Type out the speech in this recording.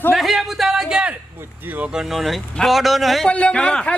નહીં આબુ તારા ઘેર. બુદ્ધિ વગરનો નહીં, ગોડો નહીં. ઉપર લ્યો, માર.